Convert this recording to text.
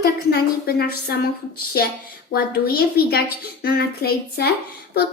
Tak na niby nasz samochód się ładuje, widać na naklejce, bo